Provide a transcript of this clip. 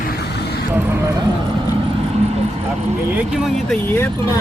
ये की मग इथं ये तुला.